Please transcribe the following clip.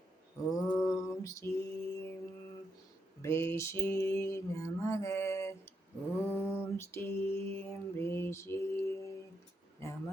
ஓம் ஸ்ரீம் பிரேஷி நமக. ஓம் ஸ்ரீம் பிரேஷி நம.